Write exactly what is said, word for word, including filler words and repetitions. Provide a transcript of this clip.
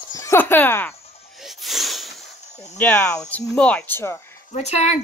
Ha ha! And now it's my turn. Return.